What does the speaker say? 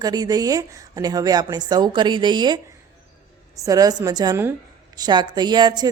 કરી દઈએ અને હવે આપણે સર્વ કરી દઈએ. સરસ મજાનું શાક તૈયાર છે.